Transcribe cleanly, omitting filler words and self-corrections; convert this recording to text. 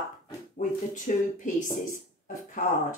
With the two pieces of card.